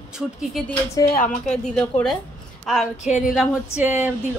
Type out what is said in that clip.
ছুটকিকে দিয়েছে, আমাকে দিল করে। আর খেয়ে নিলাম হচ্ছে।